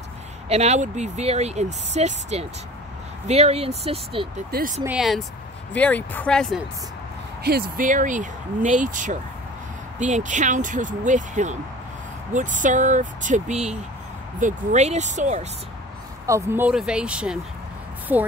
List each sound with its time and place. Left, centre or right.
0.5 s speech: right
4.5 s speech: right
4.8 s speech: centre
7.4 s speech: right
16.3 s a woman's voice: centre